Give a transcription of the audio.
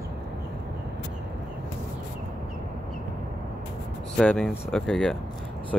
Settings. Okay, yeah. So